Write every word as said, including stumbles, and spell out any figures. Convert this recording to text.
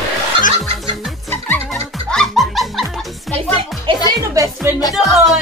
Eh, sino best friend mo doon?